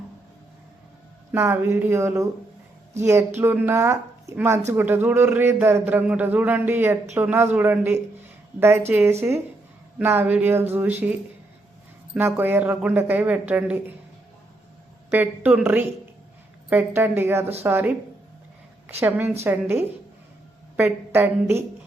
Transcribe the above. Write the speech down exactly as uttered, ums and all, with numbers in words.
నా వీడియోలు ఎట్లున్నా మంచిగుంట చూడుర్రి, దరిద్రంగా ఉంటే చూడండి, ఎట్లున్నా చూడండి. దయచేసి నా వీడియోలు చూసి నాకు ఎర్ర గుండెకాయ పెట్టండి. పెట్టుండ్రి, పెట్టండి కాదు, సారీ, క్షమించండి, పెట్టండి.